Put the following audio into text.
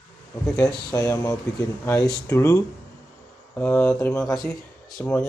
Oke guys, saya mau bikin ais dulu. Terima kasih semuanya.